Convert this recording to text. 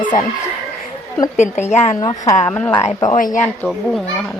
ซั่น มันเป็นตาย้านเนาะ ขามันหลาย ป้าอ้อยย้านตัวบุ้งเนาะค่ะ